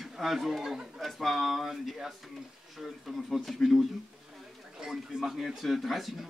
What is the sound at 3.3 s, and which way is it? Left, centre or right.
Speech, centre.